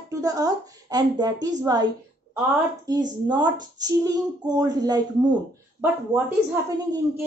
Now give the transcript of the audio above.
To the earth, and that is why earth is not chilling cold like moon. But what is happening in case